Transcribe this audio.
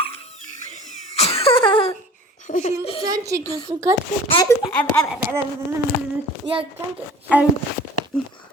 Şimdi sen çekiyorsun. Kaç kaç. Ya kanka.